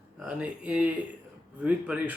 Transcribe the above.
અને એ વિવિધ પરીક્ષણો.